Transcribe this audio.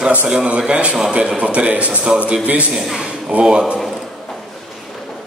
Раз Алена заканчиваем, опять же, повторяюсь, осталось две песни. Вот.